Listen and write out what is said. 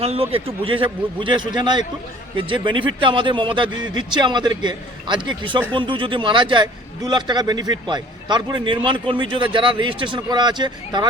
লোক একটু বুঝে বুঝে সুঝে না একটু যে বেনিফিটটা আমাদের মমতা দিদি দিচ্ছে আমাদেরকে। আজকে কৃষক বন্ধু যদি মারা যায় 2 লাখ টাকা বেনিফিট পায়। তারপরে নির্মাণ কর্মী যারা রেজিস্ট্রেশন করা আছে তারা।